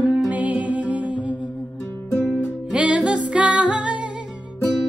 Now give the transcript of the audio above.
Me in the sky.